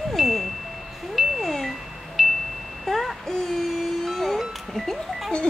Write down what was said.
จ๊ะเอ๋